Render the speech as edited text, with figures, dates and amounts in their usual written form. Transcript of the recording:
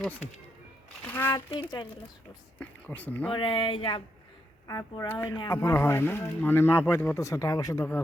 করছেন? হ্যাঁ, 3-4 ক্লাস করছি। করছেন না? পরে আর পড়া হয় না। আপনার হয় না, মানে মা পড়াইতে পারতেছে, টাকা পয়সা দরকার।